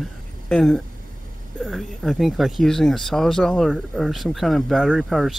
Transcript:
And I think like using a sawzall or some kind of battery powered